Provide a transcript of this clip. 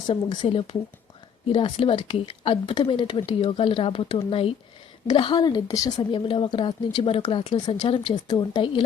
ముగిసేలోపు ఈ రాశుల వారికి అద్భుతమైనటువంటి యోగాలు రాబోతూ ఉన్నాయి. గ్రహాలు నిర్దిష్ట సమయంలో ఒక రాశి నుంచి మరొక రాశిలో సంచారం చేస్తూ ఉంటాయి. ఇలా.